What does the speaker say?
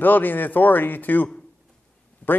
ability and the authority to bring